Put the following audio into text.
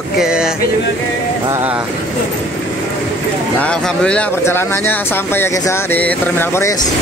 Oke. Nah, alhamdulillah perjalanannya sampai ya guys ya di Terminal Poris.